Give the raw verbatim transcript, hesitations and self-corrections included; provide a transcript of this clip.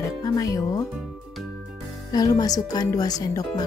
Mamayo. Lalu masukkan dua sendok makan.